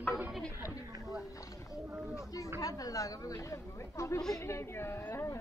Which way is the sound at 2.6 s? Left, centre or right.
Left.